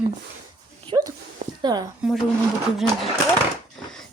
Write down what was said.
Що так? Так, може, воно буде вже не.